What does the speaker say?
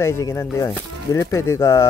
사이즈이긴 한데요. 밀리페드가